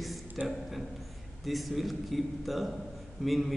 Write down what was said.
Tap pen. This will keep the mean.